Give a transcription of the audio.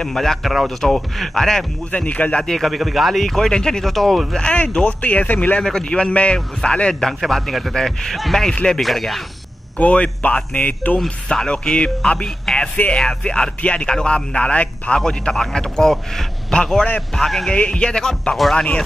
मजाक कर रहा हूँ दोस्तों। अरे मुंह से निकल जाती है कभी कभी गाली, कोई टेंशन नहीं दोस्तों। अरे दोस्त ही ऐसे मिले मेरे को जीवन में, साले ढंग से बात नहीं करते थे, मैं इसलिए बिगड़ गया। कोई बात नहीं, तुम सालों की अभी ऐसे ऐसे अर्थियां निकालूंगा नालायक। भागो जितना भागना है तुमको, भगोड़े भागेंगे। ये देखो भगोड़ा नहीं है।